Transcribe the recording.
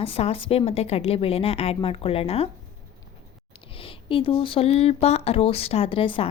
ಸಾಸಿವೆ ಮತ್ತು ಕಡಲೆಬೇಳೆನ ಆ್ಯಡ್ ಮಾಡ್ಕೊಳ್ಳೋಣ. ಇದು ಸ್ವಲ್ಪ ರೋಸ್ಟ್ ಆದರೆ ಸಾಕು.